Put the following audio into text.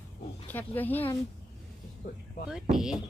Clap your hand. Birdie.